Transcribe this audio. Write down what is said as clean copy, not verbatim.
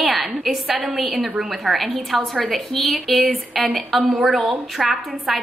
Man is suddenly in the room with her, and he tells her that he is an immortal trapped inside